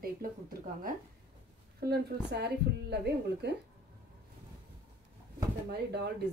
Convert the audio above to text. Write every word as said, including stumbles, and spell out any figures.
டைப்பில் கொடுத்துருக்காங்க. Full and full saree ஃபுல்லாகவே உங்களுக்கு இந்த மாதிரி டால்.